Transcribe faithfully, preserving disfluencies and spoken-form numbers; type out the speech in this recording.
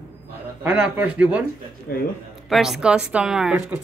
Ana first jubon? Ayo. First customer. First.